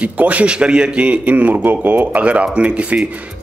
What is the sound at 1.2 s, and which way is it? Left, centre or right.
Speech, right.